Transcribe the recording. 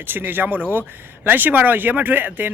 အခြေအနေကြောင့်မို့လို့လက်ရှိမှာတော့ရဲမက်ဒရစ်အသင်း။